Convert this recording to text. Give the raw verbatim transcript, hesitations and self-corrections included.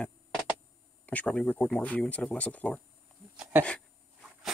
I should probably record more of you instead of less of the floor.